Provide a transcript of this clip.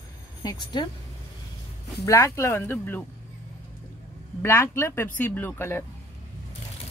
Next பிளாக்ல வந்து blue, பிளாக்ல Pepsi blue colour.